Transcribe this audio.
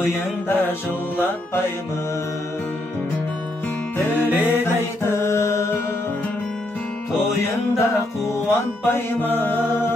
Тойыңда жылатпаймын, тілек айтып, тойыңда қуантпаймын.